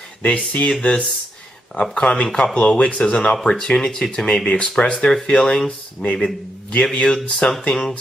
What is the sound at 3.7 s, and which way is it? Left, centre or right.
Speech, centre.